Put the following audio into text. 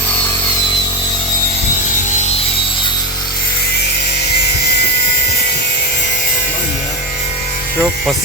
Все.